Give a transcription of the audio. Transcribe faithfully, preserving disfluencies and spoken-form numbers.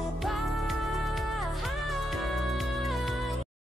Bye.